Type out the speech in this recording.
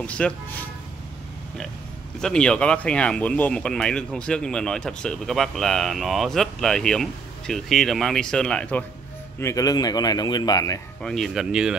Xước. Đấy. Rất nhiều các bác khách hàng muốn mua một con máy lưng không xước, nhưng mà nói thật sự với các bác là nó rất là hiếm, trừ khi là mang đi sơn lại thôi. Nhưng cái lưng này, con này nó nguyên bản này, các bác nhìn gần như là.